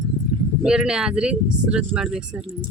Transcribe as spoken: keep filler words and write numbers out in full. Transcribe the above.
ಎರಡನೇ ಹಾಜರಿ ರದ್ದು ಮಾಡ್ಬೇಕು ಸರ್ ನಮಗೆ.